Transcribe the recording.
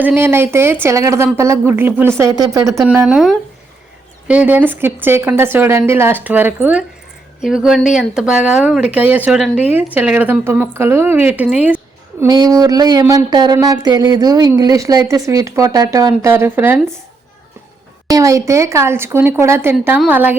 నేనైతే చిలకడదుంపల గుడ్లు పులుసు అయితే పెడుతున్నాను. వీడియోని స్కిప్ చేయకుండా చూడండి లాస్ట్ వరకు. ఇవిగోండి ఎంత బాగా ఉడికాయో చూడండి చిలకడదుంప ముక్కలు. వీటిని మీ ఊర్లో ఏమంటారో నాకు తెలీదు, ఇంగ్లీష్లో అయితే స్వీట్ పొటాటో అంటారు ఫ్రెండ్స్. మేమైతే కాల్చుకుని కూడా తింటాం, అలాగే.